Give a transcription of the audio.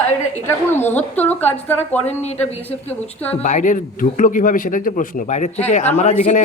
এটা কোনো মহত্তর কাজ তারা করেননি, এটা বিএসএফকে বুঝতে হবে। বাইরের ঢুকলো কিভাবে সেটাই তো প্রশ্ন। বাইরের থেকে আমরা যেখানে।